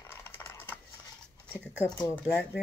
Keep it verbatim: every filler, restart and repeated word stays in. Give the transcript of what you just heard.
Take a couple of blackberries.